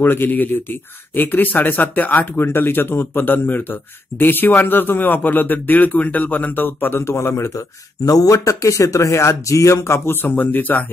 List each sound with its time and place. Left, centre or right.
0.0 s speech: left